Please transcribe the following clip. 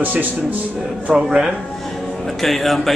Assistance Program. Okay,